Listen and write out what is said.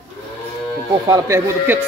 O povo fala, pergunta, por que